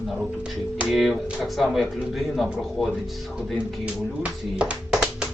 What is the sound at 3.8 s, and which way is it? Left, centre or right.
Speech, centre.